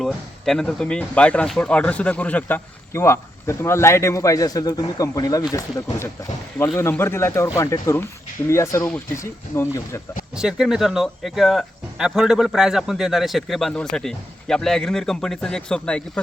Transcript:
त्यानंतर तुम्ही bye transport ऑर्डरसुद्धा करू शकता किंवा जर तुम्हाला लाईव्ह डेमो पाहिजे असेल तर तुम्ही कंपनीला विजिटसुद्धा करू शकता. तुम्हाला जो नंबर दिला त्यावर कॉन्टॅक्ट करून तुम्ही या सर्व गोष्टीची नोंद घेऊ शकता. शेतकरी मित्रांनो, एक अफोर्डेबल प्राईस आपण देणार आहे शेतकरी बांधवांसाठी की आपल्या ॲग्रीनीर कंपनीचं जे एक स्वप्न आहे की.